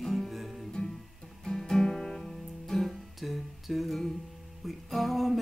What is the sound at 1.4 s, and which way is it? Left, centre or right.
Music, centre.